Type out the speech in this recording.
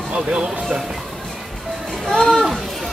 아, 내가 먹고 싶다.